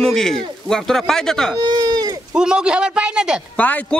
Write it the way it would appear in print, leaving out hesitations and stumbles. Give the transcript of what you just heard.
मौगी उ अब तोरा पाइ देत। उ मौगी हमर पाइ न देत। पाइ।